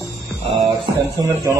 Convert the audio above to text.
আর Samsung এর।